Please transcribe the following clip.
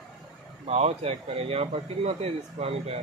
बहाव चेक करें, यहाँ पर कितना तेज़ इस पानी का है।